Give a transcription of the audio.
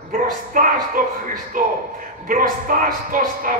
Μπροστά στο Χριστό, μπροστά στο Σταυρό.